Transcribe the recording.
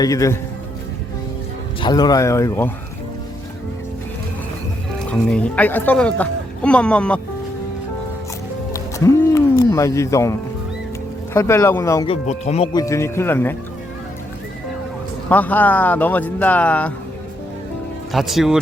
애기들 잘 놀아요 이거. 강냉이. 아이, 아, 떨어졌다. 엄마, 엄마, 엄마. 맛있어. 살 빼려고 나온 게 뭐 더 먹고 있으니 큰일 났네. 하하, 넘어진다. 다치고.